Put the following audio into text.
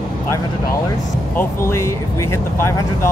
$500. Hopefully, if we hit the $500